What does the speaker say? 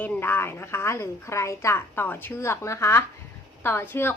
นได้นะคะ หรือใครจะต่อเชือกนะคะ ต่อเชือก